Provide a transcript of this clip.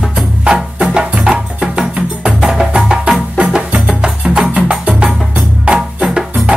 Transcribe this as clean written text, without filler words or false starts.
(no speech)